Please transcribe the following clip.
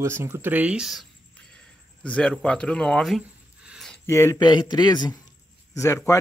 253, 049 e LPR 13, 040.